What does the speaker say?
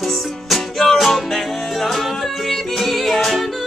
Your old men are creepy and